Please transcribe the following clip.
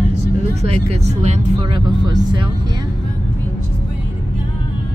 It looks like it's land forever for sale here.